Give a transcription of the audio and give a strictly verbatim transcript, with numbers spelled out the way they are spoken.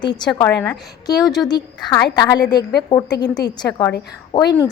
ইচ্ছে করে না, কেউ যদি খায় তাহলে দেখবে করতে কিন্তু ইচ্ছে করে। ওই।